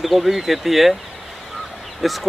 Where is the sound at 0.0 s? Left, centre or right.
Centre.